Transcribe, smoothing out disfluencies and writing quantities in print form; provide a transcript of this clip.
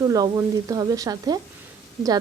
লবণ দিতে হবে সাথে।